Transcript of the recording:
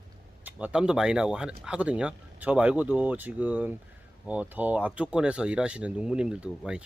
땀도 많이 나고 하거든요. 저 말고도 지금 더 악조건에서 일하시는 농부님들도 많이.